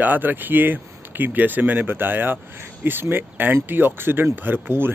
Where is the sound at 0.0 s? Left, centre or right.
Right.